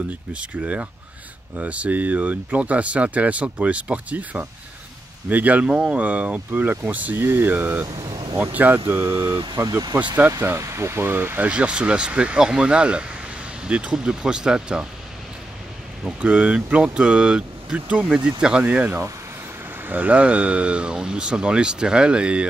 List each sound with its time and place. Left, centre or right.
0.3 s speech: right
7.2 s speech: right
8.7 s speech: right
9.9 s speech: right
10.6 s speech: right
11.3 s speech: right
16.2 s speech: right
18.1 s speech: centre
18.6 s speech: right